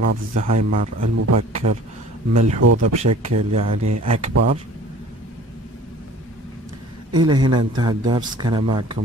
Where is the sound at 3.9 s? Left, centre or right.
Right.